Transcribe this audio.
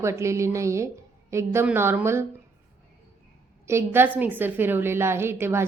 वाटलेली नाही आहे, एकदम नॉर्मल एकदाच मिक्सर फिरवलेला आहे. इथे भाजी.